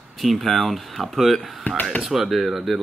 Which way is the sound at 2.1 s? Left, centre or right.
Centre.